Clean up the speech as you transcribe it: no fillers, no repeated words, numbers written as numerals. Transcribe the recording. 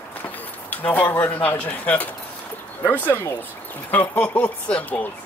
No hardware tonight, Jacob. No cymbals. No cymbals.